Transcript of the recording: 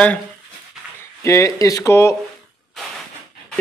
कि इसको।